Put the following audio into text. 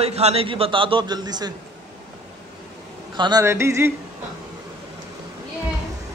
खाने की बता दो अब जल्दी से। खाना रेडी जी? ये है।